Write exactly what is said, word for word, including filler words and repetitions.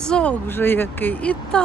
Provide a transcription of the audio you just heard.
Вже який. І так.